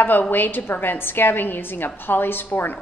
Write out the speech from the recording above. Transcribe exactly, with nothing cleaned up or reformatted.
Have a way to prevent scabbing using a polysporin.